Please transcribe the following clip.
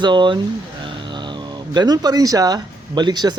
Ganun pa rin siya, balik siya.